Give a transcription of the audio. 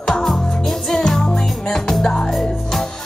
Пахнет зеленый миндаль.